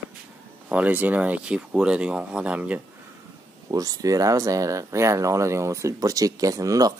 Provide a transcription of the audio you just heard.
Xohlasanglar mana kelib ko'radigan odamga ko'rsatib beramiz. Agar реально oladigan bo'lsa, bir chekkasini bundoq.